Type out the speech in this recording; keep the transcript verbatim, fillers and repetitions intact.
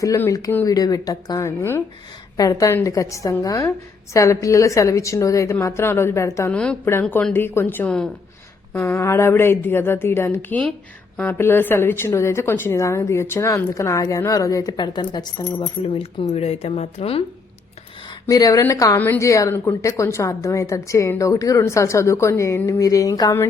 Buffalo milking video పెట్టక్క అని. పెడతానండి ఖచ్చితంగా. సెలవు పిల్లలకు సెలవు ఇచ్చిన రోజు అయితే మాత్రం ఆ రోజు పెడతాను. ఇప్పుడు అనుకోండి కొంచెం హడావిడి అయిద్ది కదా తీయడానికి. పిల్లలు సెలవు ఇచ్చిన రోజు అయితే కొంచెం నిదానంగా తీయొచ్చాను, అందుకని ఆగాను. ఆ రోజు అయితే పెడతాను ఖచ్చితంగా buffalo milking video అయితే మాత్రం. మీరు ఎవరైనా కామెంట్ చేయాలనుకుంటే కొంచెం అర్థమవుతుంది చేయండి. ఒకటికి రెండు సార్లు చదువుకొని చేయండి. మీరు ఏం కామెంట్.